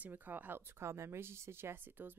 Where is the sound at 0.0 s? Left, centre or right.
Right.